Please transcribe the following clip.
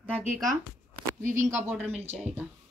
धागे का वीविंग का बॉर्डर मिल जाएगा।